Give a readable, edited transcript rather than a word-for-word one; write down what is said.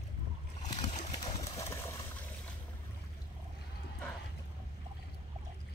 (no speech)